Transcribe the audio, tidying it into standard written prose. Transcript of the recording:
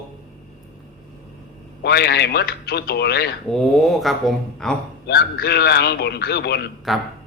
ปล่อยให้หมดทุกตัวเลย โอ้ครับผม เอา ล่างคือล่างบนคือบน ครับ